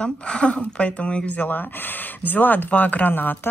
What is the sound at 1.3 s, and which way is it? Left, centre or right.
Speech, left.